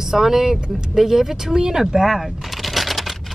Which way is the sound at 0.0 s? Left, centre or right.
Centre.